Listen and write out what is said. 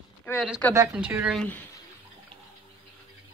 Anyway, I just got back from tutoring.